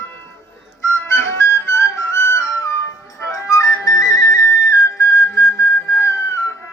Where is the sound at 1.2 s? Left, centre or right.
Left.